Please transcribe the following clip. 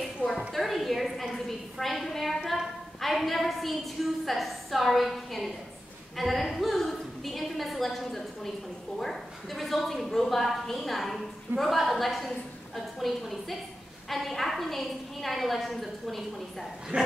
For 30 years, and to be frank, America, I've never seen two such sorry candidates. And that includes the infamous elections of 2024, the resulting robot elections of 2026, and the aptly named canine elections of 2027.